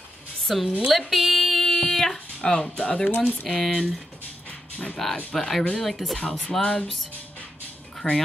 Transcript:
Some lippy. Oh, the other one's in my bag, but I really like this Haus Labs crayon.